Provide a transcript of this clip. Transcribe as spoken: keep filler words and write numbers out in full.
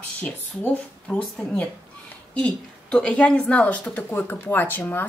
Вообще слов просто нет. И то я не знала, что такое капуачо масло.